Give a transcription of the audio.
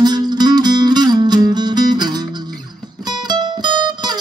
(no speech)